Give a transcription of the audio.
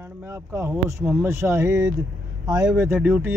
मैं आपका होस्ट मोहम्मद शाहिद। आए हुए थे ड्यूटी।